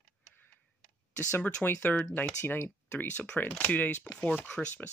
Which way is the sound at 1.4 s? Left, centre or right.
Centre.